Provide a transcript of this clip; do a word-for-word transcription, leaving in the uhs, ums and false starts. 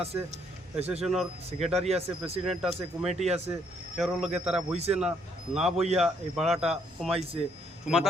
আছে, এসোসিয়েশনের সেক্রেটারি আছে, প্রেসিডেন্ট আছে, কমিটি আছে, সেরর লগে তারা বইছে না, না বইয়া এই ভাড়াটা কমাইছে।